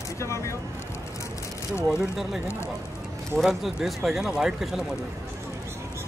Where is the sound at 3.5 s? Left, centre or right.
Centre.